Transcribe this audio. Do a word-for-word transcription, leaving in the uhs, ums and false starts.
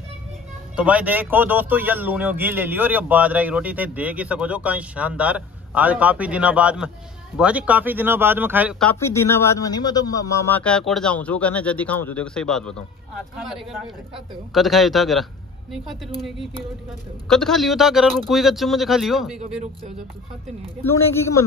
तो भाई देखो दोस्तों ये लूनियो घी ले लियो और ये बाजरा की रोटी थे देख ही सको जो कहीं शानदार। आज काफी दिनों बाद में बुआ जी, काफी दिनों बाद में खाए, काफी दिनों बाद में नहीं, मैं तो मामा का कोड़ जाऊं छू कहने जद दिखाऊं छू। देखो सही बात बताऊं, कद खाए था घर? नहीं खाते लूने की, की रोटी खाते हो? कद खा लियो था घर? रुको ही कद मुझे खा लियो। कभी कभी रुकते हो जब तो खाते नहीं है लूने की।